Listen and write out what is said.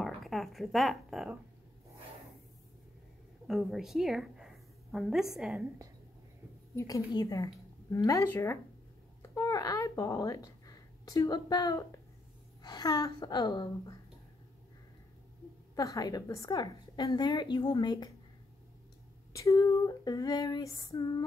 Mark after that though. Over here on this end, you can either measure or eyeball it to about half of the height of the scarf. And there you will make two very small